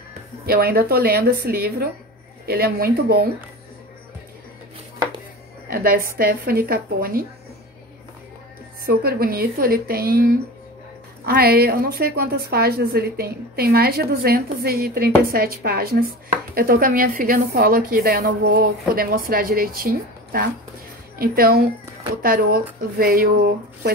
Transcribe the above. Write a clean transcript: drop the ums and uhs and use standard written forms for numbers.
Eu ainda tô lendo esse livro, ele é muito bom. É da Stephanie Caponi. Super bonito, ele tem... Ah, eu não sei quantas páginas ele tem. Tem mais de 237 páginas. Eu tô com a minha filha no colo aqui, daí eu não vou poder mostrar direitinho, tá? Então, o tarô veio com